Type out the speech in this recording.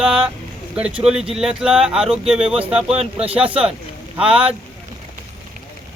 गडचिरोली जिल्ह्यातला आरोग्य व्यवस्थापन प्रशासन हा.